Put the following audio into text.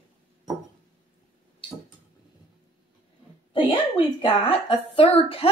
Then we've got a third